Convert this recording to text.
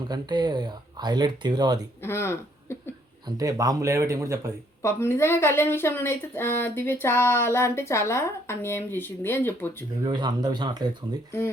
కంటే హైలైట్ తీవ్రవాది. అంటే బాంబులు ఏడబెట్టి కూడా చెప్పదు. పాపం నిజంగా కళ్యాణ్ విషయంలోనైతే దివ్య చాలా అంటే చాలా అన్యాయం చేసింది అని చెప్పొచ్చు. దివ్య విషయం అందరి విషయం అట్లా అవుతుంది.